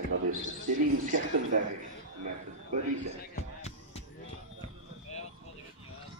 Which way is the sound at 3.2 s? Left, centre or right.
Centre.